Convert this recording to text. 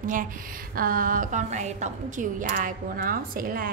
Nha. Con này tổng chiều dài của nó sẽ là.